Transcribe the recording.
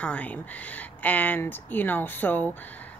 Time. And, you know, so